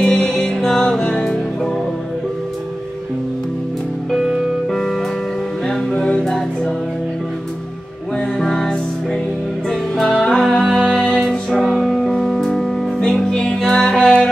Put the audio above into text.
Null and void. Remember that time when I screamed in my trunk, thinking I had